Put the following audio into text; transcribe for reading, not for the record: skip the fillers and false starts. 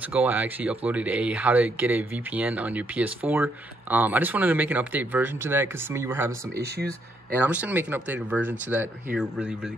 Ago, I actually uploaded a how to get a VPN on your PS4. I just wanted to make an update version to that because some of you were having some issues, and I'm just gonna make an updated version to that here really, really